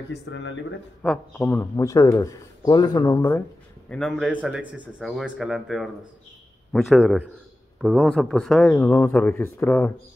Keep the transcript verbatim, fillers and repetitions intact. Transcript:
Registro en la libreta. Ah, cómo no, muchas gracias. ¿Cuál es su nombre? Mi nombre es Alexis Esaú Escalante Ordos. Muchas gracias. Pues vamos a pasar y nos vamos a registrar.